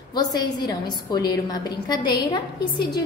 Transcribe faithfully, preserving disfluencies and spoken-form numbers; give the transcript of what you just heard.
Vocês irão escolher uma brincadeira e se divertir.